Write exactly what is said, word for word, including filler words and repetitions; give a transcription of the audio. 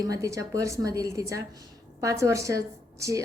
तिच्या पर्समधील तिचा पाच वर्षाची.